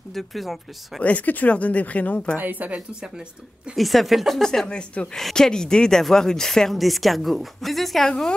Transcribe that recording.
De plus en plus, ouais. Est-ce que tu leur donnes des prénoms ou pas? Ah, ils s'appellent tous Ernesto. Ils s'appellent tous Ernesto. Quelle idée d'avoir une ferme d'escargots. Les escargots,